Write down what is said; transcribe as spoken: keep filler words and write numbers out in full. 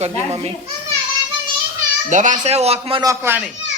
કરજે મમ્મી. દવા છે ઓખમાં નોખવાની.